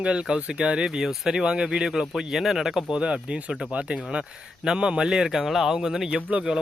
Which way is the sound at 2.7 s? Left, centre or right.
Right.